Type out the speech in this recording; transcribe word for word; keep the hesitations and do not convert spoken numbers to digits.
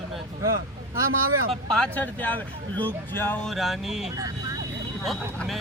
નથી. હા, આમ આવે આમ. પણ પાછળથી આવે, "રૂક જાઓ રાની, મેં.